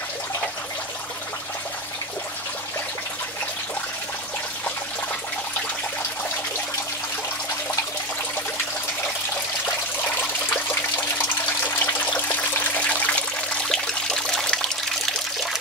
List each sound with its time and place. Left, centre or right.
11.6 s water: left
13.7 s water: centre